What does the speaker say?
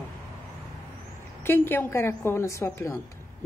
Quem quer um caracol na sua planta?